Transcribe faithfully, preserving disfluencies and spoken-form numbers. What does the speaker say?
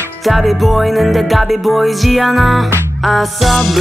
답이 보이는데 답이 보이지 않아. I saw.